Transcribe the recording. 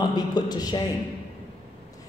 Be put to shame.